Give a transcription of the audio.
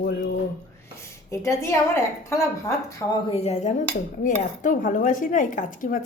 বলবো, এটা দিয়ে আমার এক থালা ভাত খাওয়া হয়ে যায় জানো তো। আমি এত ভালোবাসি না এই কাচকি মাছ।